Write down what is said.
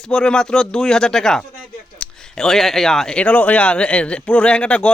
পড়বে মাত্র 2000 টাকা। এটা হলো পুরো লেহেঙ্গাটা।